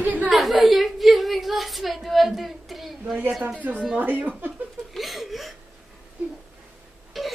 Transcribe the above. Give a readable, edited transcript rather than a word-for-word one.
Давай я в первый класс пойду, а ты в третий. Да я там все знаю.